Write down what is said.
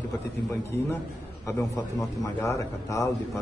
Partita in panchina, abbiamo fatto un'ottima gara, Cataldi,